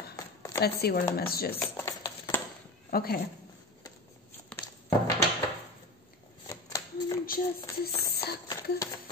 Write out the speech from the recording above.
Let's see what are the messages. Okay. I'm just a sucker.